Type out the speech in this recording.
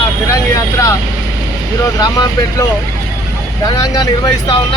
తిరంగ యాత్ర ఈరోజు రామాయంపేటలో ఘనంగా నిర్వహిస్తూ ఉన్నాం.